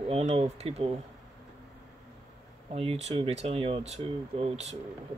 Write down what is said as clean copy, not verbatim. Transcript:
I don't know if people on YouTube, they telling y'all to go to.